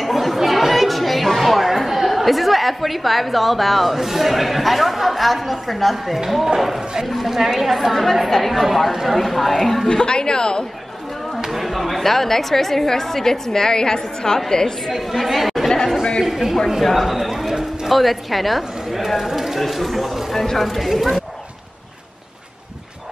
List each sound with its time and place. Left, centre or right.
0.0 s chatter: centre
1.4 s a sound: centre
2.0 s a woman's voice: centre
9.8 s speech: left
11.6 s a woman's voice: centre
15.1 s a woman's voice: centre